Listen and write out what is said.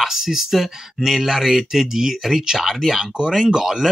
Assist nella rete di Ricciardi, ancora in gol.